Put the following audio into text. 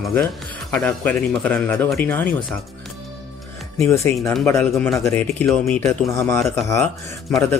සමග අඩක් වැඩ නිම කරන ලද වටිනා නිවසක්. නිවසේ ඉඳන් බඩල්ගම නගරයට කිලෝමීටර් 3.5ක හා මරද.